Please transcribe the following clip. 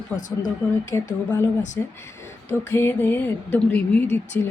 পছন্দ করে, খেতেও ভালোবাসে। তো খেয়ে দেয়ে একদম রিভিউ দিচ্ছিল।